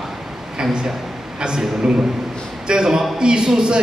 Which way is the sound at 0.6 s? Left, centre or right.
Right.